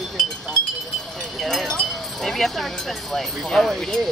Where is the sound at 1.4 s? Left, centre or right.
Centre.